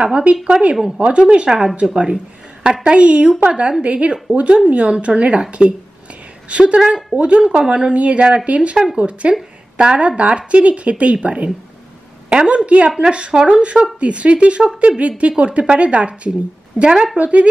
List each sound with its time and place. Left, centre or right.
0.0 s a woman's voice: right
16.8 s a woman's voice: centre
17.2 s a woman's voice: right